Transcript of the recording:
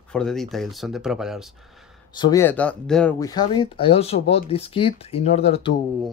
for the details and the propellers. So yeah, there we have it. I also bought this kit in order to